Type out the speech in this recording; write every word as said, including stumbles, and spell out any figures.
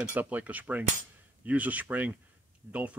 Bent up like a spring. Use a spring. Don't